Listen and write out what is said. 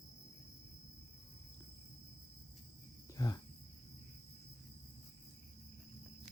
자.